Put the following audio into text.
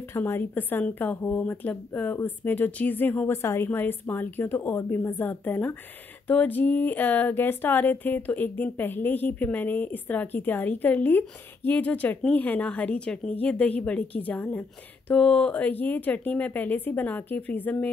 हमारी पसंद का हो, मतलब उसमें जो चीज़ें हों वो सारी हमारे इस्तेमाल की हों तो और भी मज़ा आता है ना। तो जी गेस्ट आ रहे थे तो एक दिन पहले ही फिर मैंने इस तरह की तैयारी कर ली। ये जो चटनी है ना, हरी चटनी, ये दही बड़े की जान है। तो ये चटनी मैं पहले से बना के फ्रीज़र में।